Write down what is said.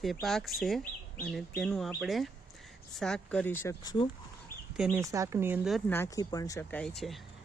તે પાકશે અને તેનું આપણે શાક કરી શકશું. તેને શાકની અંદર નાખી પણ શકાય છે.